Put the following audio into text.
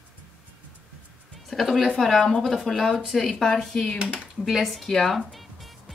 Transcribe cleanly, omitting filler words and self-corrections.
Στα κάτω βλέφαρά μου από τα Fallout υπάρχει μπλε σκιά.